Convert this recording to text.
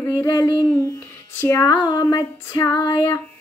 വിരലിൻ ശ്യാമച്ഛായ.